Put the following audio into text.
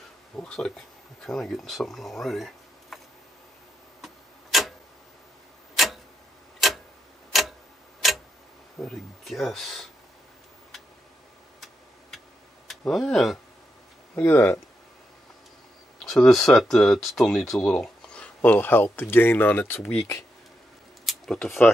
Looks like we're kind of getting something already. What a guess. Oh yeah, look at that. So this set, it still needs a little help. The gain on it's weak, but the fact